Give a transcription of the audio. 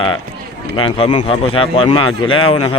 บ้านเขาเมืองเขาประชากรมากอยู่แล้วนะครับ